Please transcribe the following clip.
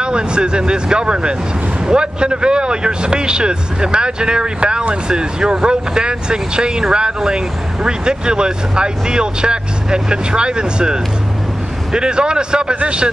Balances in this government. What can avail your specious imaginary balances, your rope dancing, chain rattling, ridiculous ideal checks and contrivances? It is on a supposition